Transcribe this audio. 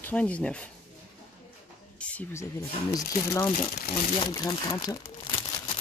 99. Ici, vous avez la fameuse guirlande en lierre grimpante.